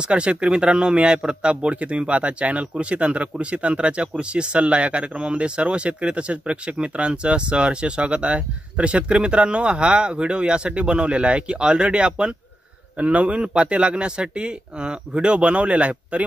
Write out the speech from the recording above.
नमस्कार शेतकरी मित्रांनो, मी आहे प्रताप बोडखे. तुम्ही पाहता चॅनल कृषी तंत्र. कृषी तंत्राच्या कृषी सल्ला या कार्यक्रमामध्ये सर्व शेतकरी तसेच प्रेक्षक मित्रांचं सहर्ष स्वागत आहे. तर शेतकरी मित्रांनो, हा व्हिडिओ यासाठी बनवलेला आहे की ऑलरेडी आपण नवीन पाते लागण्यासाठी व्हिडिओ बनवलेला आहे, तरी.